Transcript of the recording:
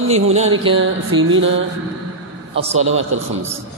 هنالك في منى الصلوات الخمس.